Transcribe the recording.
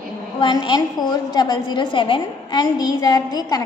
1N4007, and these are the connectors.